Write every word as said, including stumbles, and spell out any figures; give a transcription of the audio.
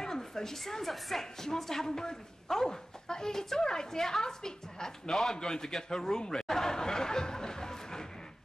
On the phone. She sounds upset. She wants to have a word with you. Oh, uh, it's all right, dear. I'll speak to her. No, I'm going to get her room ready.